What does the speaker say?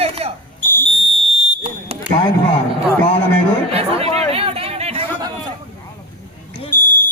Point for Palamedu.